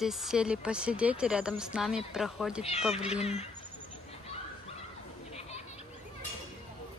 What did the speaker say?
Здесь сели посидеть, и рядом с нами проходит павлин.